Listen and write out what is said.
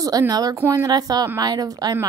Another coin that I thought I might